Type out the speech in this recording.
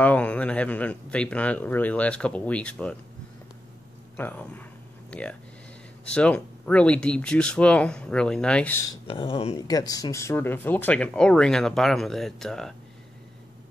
And then I haven't been vaping on it really the last couple of weeks, but yeah. So, really deep juice well, really nice. You got some sort of, it looks like an O-ring on the bottom of that.